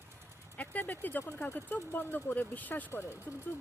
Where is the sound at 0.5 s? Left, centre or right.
Left.